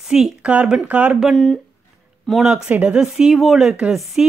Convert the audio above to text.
C carbon monoxide, அதாவது சிஓவில் இருக்கிற C.